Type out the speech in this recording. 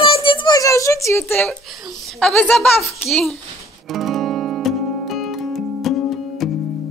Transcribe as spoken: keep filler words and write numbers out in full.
Nie spojrzał, rzucił tym, aby zabawki.